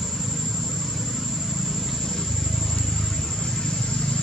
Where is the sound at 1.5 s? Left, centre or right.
Centre.